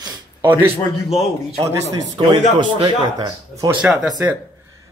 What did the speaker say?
Oh, this where you load each one of them. Oh, this is going go straight right there. Four shot, that's it.